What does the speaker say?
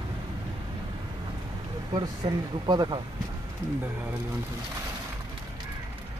ऊपर सन रूपा देखा। देखा रहलियो।